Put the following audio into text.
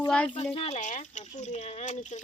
वाजले. झालाय पुरी. अनुचं.